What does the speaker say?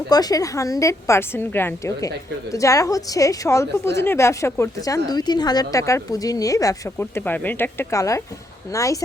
কষের 100% guarantee. ওকে, তো যারা হচ্ছে স্বল্প পুঁজি নিয়ে ব্যবসা করতে চান, 2-3 হাজার টাকার পুঁজি নিয়ে ব্যবসা করতে পারবেন। এটা একটা কালার, নাইস।